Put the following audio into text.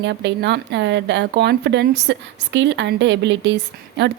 அப்படின்னா confidence, skill and abilities. அடுத்து.